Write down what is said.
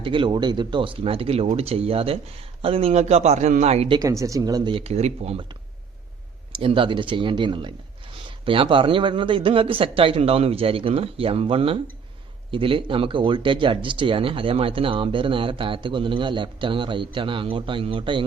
Load ചെയ്തിട്ടോ schematic load ചെയ്യാതെ അത് നിങ്ങൾക്ക് ആ പറഞ്ഞ തന്ന ഐഡിയക്ക് അനുസരിച്ച് നിങ്ങൾ എന്ത് ചെയ്യുക, കയറി പോകാൻ പറ്റും. എന്താ അതിന്റെ ചെയ്യേണ്ടതെന്നുള്ളതിന്റെ. അപ്പോൾ ഞാൻ പറഞ്ഞു വരുന്നത് ഇത് നിങ്ങൾക്ക് സെറ്റായിട്ടുണ്ടാവുമെന്ന് വിചാരിക്കുന്നു. M1 ഇതിൽ നമുക്ക് വോൾട്ടേജ് അഡ്ജസ്റ്റ് ചെയ്യാൻ, അതേമാതിരി തന്നെ ആംബിയർ നേരെ താഴത്തേക്ക് വന്നിട്ടുണ്ടെങ്കിൽ ലെഫ്റ്റ് ആണെങ്കിൽ റൈറ്റ് ആണെങ്കിൽ അങ്ങോട്ടോ ഇങ്ങോട്ടോ.